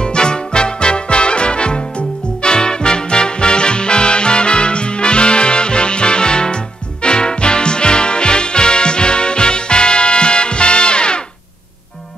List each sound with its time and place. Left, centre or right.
0.0 s music: left